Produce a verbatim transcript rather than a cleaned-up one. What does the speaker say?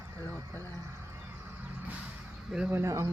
Dalawa pala. Dalawa lang ang